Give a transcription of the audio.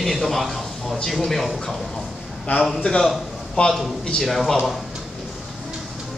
年都嘛考哦，几乎没有不考的哈。来，我们这个画图一起来画吧。